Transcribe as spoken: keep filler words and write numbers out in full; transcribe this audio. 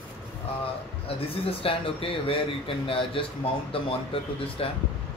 Uh, this is a stand, okay, where you can uh, just mount the monitor to this stand.